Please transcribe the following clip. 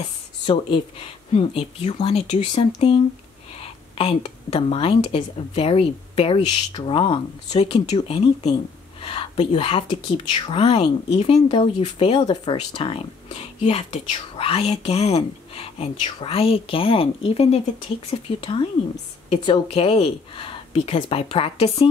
So if you want to do something, and the mind is very, very strong, so it can do anything. But you have to keep trying, even though you fail the first time. You have to try again and try again, even if it takes a few times. It's okay, because by practicing,